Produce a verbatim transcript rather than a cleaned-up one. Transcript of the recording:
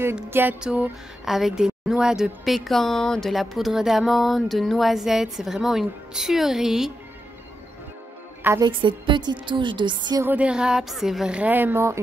Gâteau avec des noix de pécan, de la poudre d'amande, de noisettes. C'est vraiment une tuerie. Avec cette petite touche de sirop d'érable, c'est vraiment